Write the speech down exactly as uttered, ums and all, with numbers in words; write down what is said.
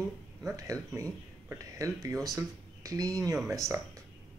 Not help me, but help yourself clean your mess up.